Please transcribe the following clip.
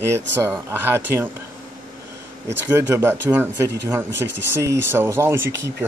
It's a high temp. It's good to about 250, 260 C. So as long as you keep your